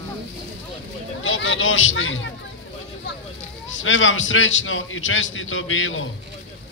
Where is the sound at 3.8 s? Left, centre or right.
Left.